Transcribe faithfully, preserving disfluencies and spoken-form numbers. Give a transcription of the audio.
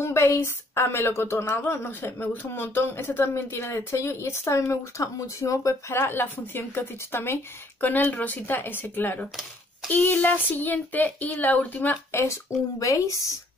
Un beige amelocotonado, no sé, me gusta un montón. Este también tiene destello y este también me gusta muchísimo pues para la función que os he dicho también con el rosita ese claro. Y la siguiente y la última es un beige.